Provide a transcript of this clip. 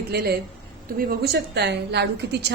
घेतलेले आहेत. तुम्ही बघू शकताय लाडू किती छान.